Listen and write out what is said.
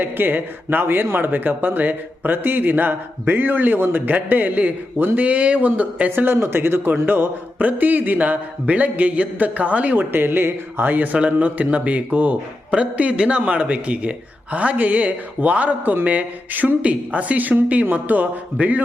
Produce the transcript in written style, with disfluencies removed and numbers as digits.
ಅದಕ್ಕೆ ನಾವು ಏನು ಮಾಡಬೇಕಪ್ಪ ಅಂದರೆ, ಪ್ರತಿದಿನ ಬೆಳ್ಳುಳ್ಳಿ ಒಂದು ಗಡ್ಡೆಯಲ್ಲಿ ಒಂದೇ ಒಂದು ಎಸಳನ್ನು ತೆಗೆದುಕೊಂಡು ಪ್ರತಿದಿನ ಬೆಳಗ್ಗೆ ಎದ್ದ ಖಾಲಿ ಹೊಟ್ಟೆಯಲ್ಲಿ ಆ ಎಸಳನ್ನು ತಿನ್ನಬೇಕು. ಪ್ರತಿದಿನ ಮಾಡಬೇಕೀಗೆ. ಹಾಗೆಯೇ ವಾರಕ್ಕೊಮ್ಮೆ ಶುಂಠಿ, ಹಸಿ ಶುಂಠಿ ಮತ್ತು ಬೆಳ್ಳುಳ್ಳಿ.